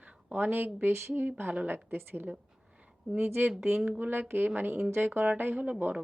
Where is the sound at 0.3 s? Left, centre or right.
Right.